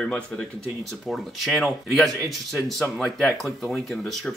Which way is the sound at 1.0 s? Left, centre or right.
Centre.